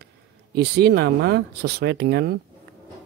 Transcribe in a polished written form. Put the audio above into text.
Isi nama sesuai dengan.